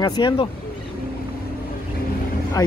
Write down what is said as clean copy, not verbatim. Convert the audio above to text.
Haciendo. Ahí.